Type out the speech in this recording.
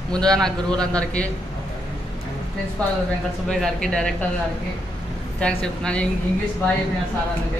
ముందుగా నా గురువులందరికీ, ప్రిన్సిపాల్ వెంకట సుబ్బయ్య గారికి, డైరెక్టర్ గారికి thanks చెప్తున్నాను. ఇంగ్లీష్ బాగా చెప్పినారు సార్ అందుకే.